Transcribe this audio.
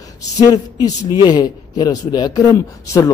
सिर्फ इसलिए है कि रसूल अकरम।